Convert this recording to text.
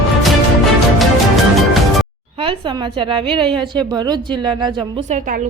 હાલ સમાચાર આવી રહ્યા છે ભરૂચ જિલ્લાના જંબુસર તાલુકા.